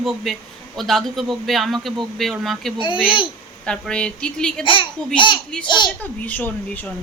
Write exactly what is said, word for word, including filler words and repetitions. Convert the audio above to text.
বকবে, ও দাদুকে বকবে, আমাকে বকবে, ওর মাকে বকবে, তারপরে তিতলিকে তো খুবই, তিতলির সাথে তো ভীষণ ভীষণ।